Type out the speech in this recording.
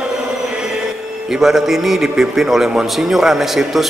Ibadat ini dipimpin oleh Monsinyur Anesitus